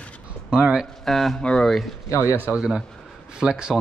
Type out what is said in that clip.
All right, where are we? Oh yes, I was gonna flex on.